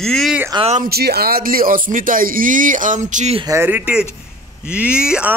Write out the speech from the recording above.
ही आमची आदली अस्मिताय, ही आमची हेरिटेज, ही.